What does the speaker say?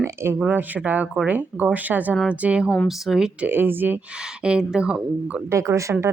এগুলো 100 টাকা করে। ঘর সাজানোর যে হোম সুইট, এই যে এই ডেকোরেশনটা।